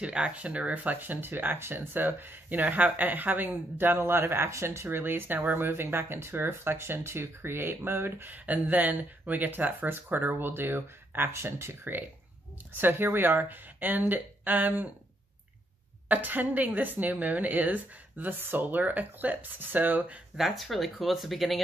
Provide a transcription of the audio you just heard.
To action to reflection to action. So, you know, having done a lot of action to release, now we're moving back into a reflection to create mode. And then when we get to that first quarter, we'll do action to create. So here we are. And attending this new moon is the solar eclipse. So that's really cool. It's the beginning